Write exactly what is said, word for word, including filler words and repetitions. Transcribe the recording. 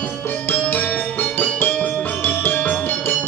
(no speech)